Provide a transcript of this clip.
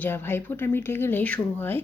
ভাইফোঁটা মিটে গেলেই শুরু হয়।